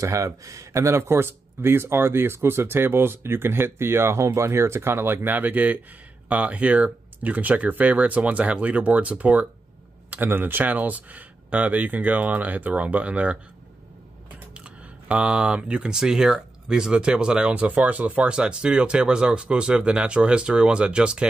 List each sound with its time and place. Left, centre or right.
0.0 s speech: right; by 13.4 s centre
14.5 s speech: centre